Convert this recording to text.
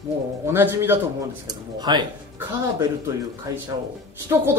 もうおなじみだと思うんですけども、はい、カーベルという会社を一言。